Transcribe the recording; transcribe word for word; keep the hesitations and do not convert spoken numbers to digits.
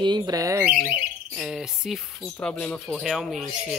E em breve, é, se o problema for realmente